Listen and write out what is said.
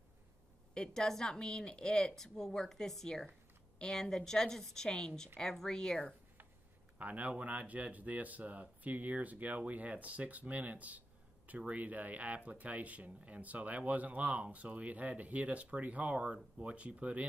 It does not mean it will work this year. And the judges change every year. I know when I judged this a few years ago, we had 6 minutes to read a application, and so that wasn't long. So it had to hit us pretty hard what you put in.